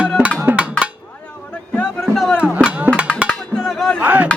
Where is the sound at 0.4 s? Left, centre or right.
Centre.